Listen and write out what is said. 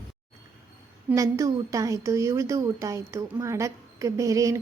ನಂದು ಊಟ ಆಯಿತು, ಇವಳದು ಊಟ ಆಯಿತು. ಮಾಡೋಕ್ಕೆ ಬೇರೆ ಏನು.